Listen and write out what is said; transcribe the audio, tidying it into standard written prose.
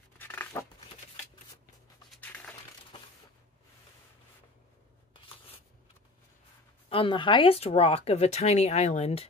On the highest rock of a tiny island,